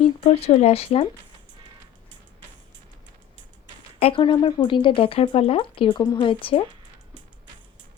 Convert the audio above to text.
Minute পর চলে আসলাম। এখন আমার পুডিংটা দেখার পালা কীরকম হয়েছে।